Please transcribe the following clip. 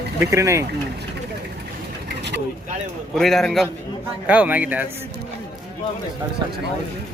विक्री नाही. पूर्वी धारणगाव. काय हो मागितलं आज? 750.